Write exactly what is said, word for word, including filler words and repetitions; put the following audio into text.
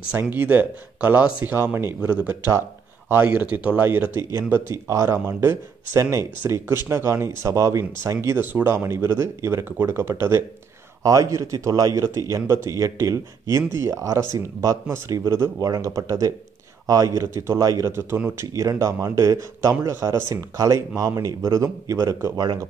சங்கீத கலாசிகாமணி விருது பெற்றார். ஆயிரத்தி தொள்ளாயிரத்தி எண்பத்தி ஆறாம் ஆண்டு சென்னை ஸ்ரீ கிருஷ்ணகானி சபாவின் சங்கீத சூடாமணி விருது இவருக்கு கொடுக்கப்பட்டது. ஆயிரத்தி தொள்ளாயிரத்தி எண்பத்தி எட்டில் இந்திய அரசின் பத்மஸ்ரீ விருது வழங்கப்பட்டது. ஆயிரத்தி தொள்ளாயிரத்தி தொன்னூற்றி இரண்டாம் ஆண்டு தமிழக அரசின் கலை மாமணி விருதும் இவருக்கு வழங்கப்பட்டது.